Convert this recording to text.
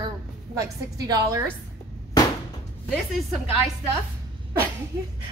Like $60. This is some guy stuff.